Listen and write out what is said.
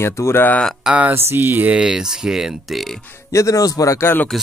Miniatura, así es, gente. Ya tenemos por acá lo que